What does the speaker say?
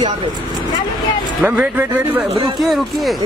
Ma'am wait wait wait, रुकिए रुकिए।